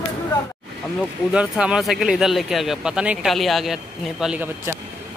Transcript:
हम लोग उधर था हमारा साइकिल, इधर लेके आ गया, पता नहीं काली आ गया नेपाली का बच्चा।